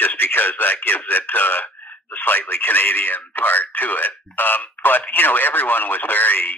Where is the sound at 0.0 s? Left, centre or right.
Left.